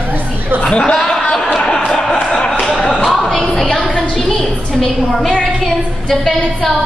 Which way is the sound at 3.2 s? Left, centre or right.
Centre.